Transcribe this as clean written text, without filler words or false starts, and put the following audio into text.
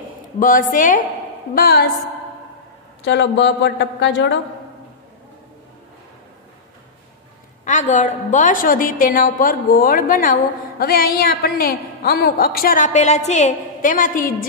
બ સે બસ. ચલો, બ પર ટપકા જોડો. આગળ બ શોધી તેના ઉપર ગોળ બનાવો. હવે અહીંયા આપણને અમુક અક્ષર આપેલા છે, તેમાંથી જ.